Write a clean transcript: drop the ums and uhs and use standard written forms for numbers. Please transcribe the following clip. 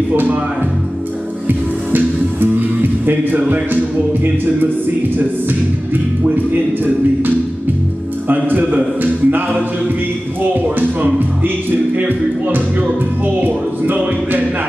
For my intellectual intimacy to seek deep within to thee, until the knowledge of me pours from each and every one of your pores, knowing that not.